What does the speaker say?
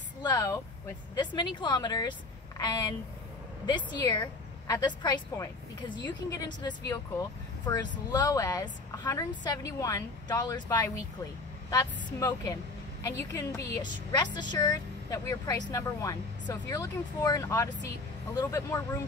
Low with this many kilometers and this year at this price point, because you can get into this vehicle for as low as $171 bi-weekly. That's smoking. And you can be rest assured that we are price number one. So if you're looking for an Odyssey, a little bit more room